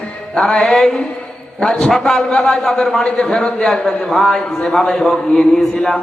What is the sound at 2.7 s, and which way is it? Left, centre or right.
A man's voice, centre.